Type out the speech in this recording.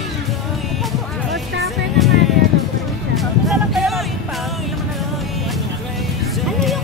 Ano yung